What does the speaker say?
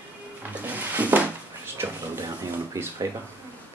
Okay. Just jot it all down here on a piece of paper.